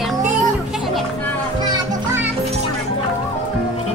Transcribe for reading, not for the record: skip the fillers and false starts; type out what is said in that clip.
ที่มีอยู่แค่เนี้ย